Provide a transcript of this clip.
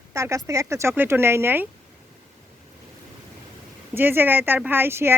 তার কাছ থেকে একটা চকলেটও নেয় নাই। যে জায়গায় তার ভাই শেয়ার।